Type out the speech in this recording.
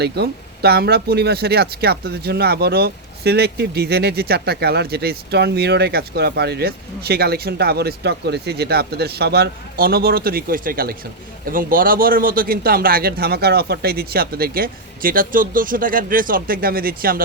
আলাইকুম। তো আমরা পূর্ণিমা শাড়ি আজকে আপনাদের জন্য আবারও সিলেক্টিভ ডিজাইনের যে চারটা কালার, যেটা স্টোন মিররে কাজ করা পাড়ি ড্রেস, সেই কালেকশনটা আবার স্টক করেছি, যেটা আপনাদের সবার অনবরত রিকোয়েস্টের কালেকশন। এবং বরাবরের মতো কিন্তু আমরা আগের ধামাকার অফারটাই দিচ্ছি আপনাদেরকে, যেটা 1400 টাকার ড্রেস অর্ধেক দামে দিচ্ছি আমরা।